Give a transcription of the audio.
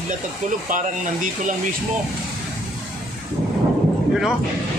Kidlat at kulog, parang nandito lang mismo. You know?